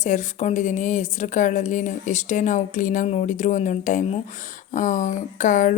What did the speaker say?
ಸೇರಿಸ್ಕೊಂಡಿದ್ದೀನಿ. ಹೆಸ್ರು ಕಾಳಲ್ಲಿ ಎಷ್ಟೇ ನಾವು ಕ್ಲೀನಾಗಿ ನೋಡಿದರೂ ಒಂದೊಂದು ಟೈಮು ಕಾಳು.